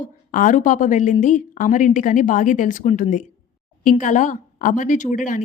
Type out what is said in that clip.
ఆరు పాప వెళ్ళింది అమర్ ఇంటికని బాగి తెలుసుకుంటుంది. ఇంకలా అమర్ని చూడడానికి.